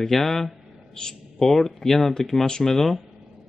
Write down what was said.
Sport, για να δοκιμάσουμε εδώ.